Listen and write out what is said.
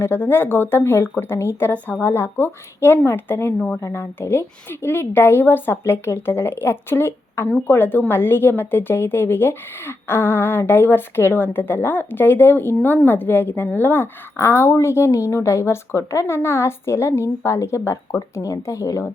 ಇರೋದಂದರೆ ಗೌತಮ್ ಹೇಳ್ಕೊಡ್ತಾನೆ, ಈ ಥರ ಸವಾಲು ಹಾಕು, ಏನು ಮಾಡ್ತಾನೆ ನೋಡೋಣ ಅಂತೇಳಿ. ಇಲ್ಲಿ ಡೈವರ್ಸ್ ಅಪ್ಲೈ ಕೇಳ್ತಾ ಇದ್ದಾಳೆ. ಆ್ಯಕ್ಚುಲಿ ಅಂದ್ಕೊಳ್ಳೋದು ಮಲ್ಲಿಗೆ ಮತ್ತು ಜಯದೇವಿಗೆ ಡೈವರ್ಸ್ ಕೇಳುವಂಥದ್ದಲ್ಲ. ಜಯದೇವ್ ಇನ್ನೊಂದು ಮದುವೆ ಆಗಿದ್ದಾನಲ್ವ, ಅವಳಿಗೆ ನೀನು ಡೈವರ್ಸ್ ಕೊಟ್ಟರೆ ನನ್ನ ಆಸ್ತಿ ಎಲ್ಲ ನಿನ್ನ ಪಾಲಿಗೆ ಬರ್ಕೊಡ್ತೀನಿ ಅಂತ ಹೇಳುವಂಥದ್ದು.